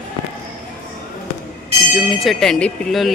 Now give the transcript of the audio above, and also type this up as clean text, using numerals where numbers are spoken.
జుమ్మి చెట్టు అండి, పిల్లలు.